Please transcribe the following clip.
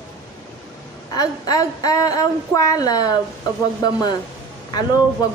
Eŋkɔa le eʋegbe me alo ʋe.